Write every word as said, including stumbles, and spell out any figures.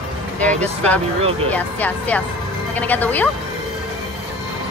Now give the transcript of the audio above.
Oh, Very good stuff. this is gonna be real good. Yes, yes, yes. We're gonna get the wheel.